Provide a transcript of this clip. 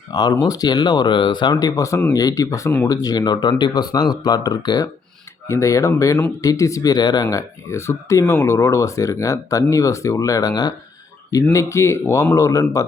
Almost எல்லாம் ஒரு 70% 80% முடிஞ்சுங்க. இன்னொரு 20% தாங்க பிளாட் இருக்குது. இந்த இடம் வேணும். டிடிசிபி ரேராங்க. சுற்றியுமே உங்களுக்கு ரோடு வசதி இருக்குங்க. தண்ணி வசதி உள்ள இடங்க. இன்றைக்கி ஓமலூர்லன்னு.